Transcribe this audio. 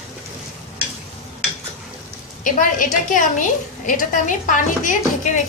এবার এটাতে আমি পানি দিয়ে ঢেকে রেখে